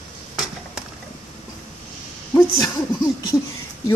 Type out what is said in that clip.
What's up, Nikki? You